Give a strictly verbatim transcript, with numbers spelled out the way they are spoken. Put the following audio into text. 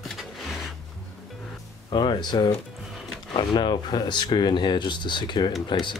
Alright, so I've now put a screw in here just to secure it in place.